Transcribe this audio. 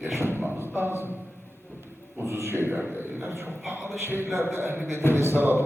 Yaşatmamız lazım. Ucuz şeyler değiller, çok pahalı şeyler de Ehl-i Beyt Aleyhisselatü.